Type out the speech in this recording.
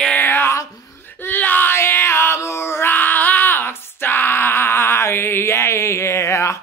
Yeah, I am a rock star, yeah.